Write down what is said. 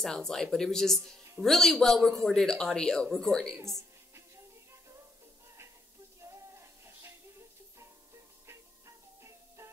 Sounds like, but it was just really well recorded audio recordings.